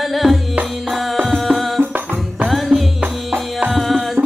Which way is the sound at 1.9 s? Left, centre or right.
Right.